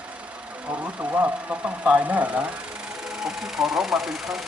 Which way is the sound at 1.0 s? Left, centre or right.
Right.